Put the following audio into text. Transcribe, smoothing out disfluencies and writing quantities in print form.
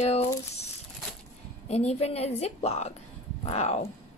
And even a Ziploc. Wow.